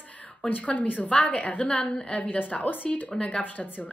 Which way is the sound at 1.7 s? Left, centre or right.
Left.